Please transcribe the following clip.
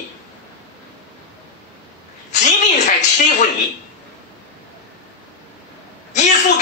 疾病才欺负你。耶稣。